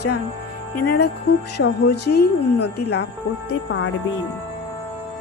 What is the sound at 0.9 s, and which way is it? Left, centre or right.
Speech, left.